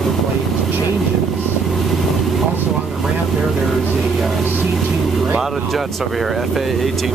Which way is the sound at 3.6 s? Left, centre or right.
Centre.